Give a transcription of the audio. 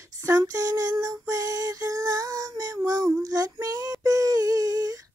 Something in the way they love me won't let me be.